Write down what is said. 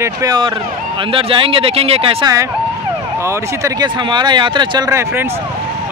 Rate पे, और अंदर जाएंगे देखेंगे कैसा है। और इसी तरीके से हमारा यात्रा चल रहा है फ्रेंड्स।